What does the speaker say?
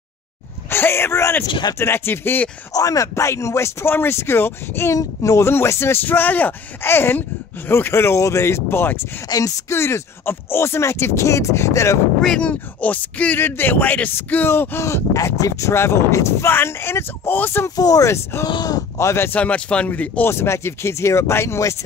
Hey everyone, it's Captain Active here. I'm at Bayton West Primary School in northern Western Australia. And look at all these bikes and scooters of awesome active kids that have ridden or scooted their way to school. Active travel, it's fun and it's awesome for us. I've had so much fun with the awesome active kids here at Bayton West.